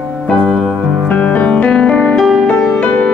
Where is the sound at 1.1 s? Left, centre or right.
Left.